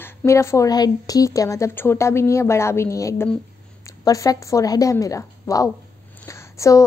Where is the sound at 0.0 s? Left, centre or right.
Left.